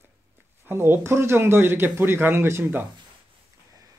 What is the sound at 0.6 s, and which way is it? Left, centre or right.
A man's voice, right.